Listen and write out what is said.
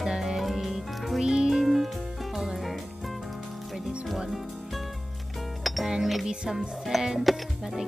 The cream color for this one, and maybe some scent, but I